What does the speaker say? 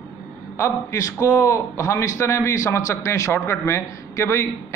अब इसको हम इस तरह भी समझ सकते हैं शॉर्टकट में कि भाई।